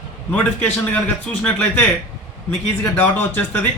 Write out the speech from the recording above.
Notification కనుక చూసినట్లయితే మీకు ఈజీగా డేటా వచ్చేస్తుంది.